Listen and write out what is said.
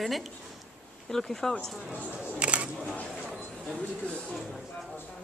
You're looking forward to it?